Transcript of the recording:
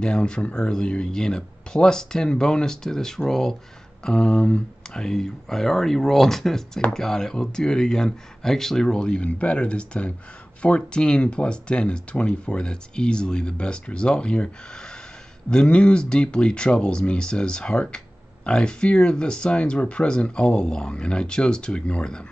Down from earlier. You gain a plus 10 bonus to this roll. I already rolled this and got it. We'll do it again. I actually rolled even better this time. 14 plus 10 is 24. That's easily the best result here. The news deeply troubles me, says Hark. I fear the signs were present all along, and I chose to ignore them.